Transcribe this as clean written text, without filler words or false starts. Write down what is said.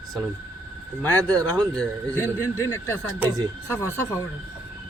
চলুন। মায়া রাখুন যে এই যে। দিন দিন দিন একটা। এই যে। সাফা সাফা ওটা।